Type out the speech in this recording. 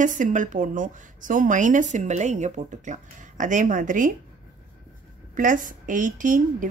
Simple போடணும். So minus சிம்பிளை இங்கே போட்டுக்கலாம். அதே மாதிரி ப்ளஸ் 18.